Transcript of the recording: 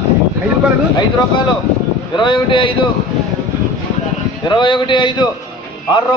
5 రూపాయలు. 5 రూపాయలు. 21 5, 21 5, 6.